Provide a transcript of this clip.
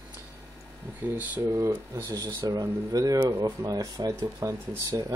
Okay, so this is just a random video of my phytoplankton setup.